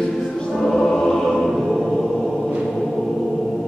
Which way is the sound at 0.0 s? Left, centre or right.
Centre.